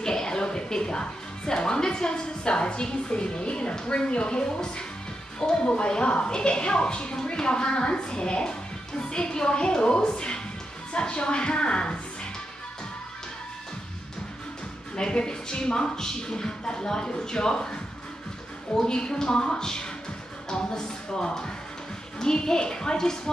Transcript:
Get it a little bit bigger. So I'm going to turn to the side so you can see me. You're going to bring your heels all the way up. If it helps, you can bring your hands here and see if your heels touch your hands. Maybe if it's too much, you can have that light little jog, or you can march on the spot. You pick. I just want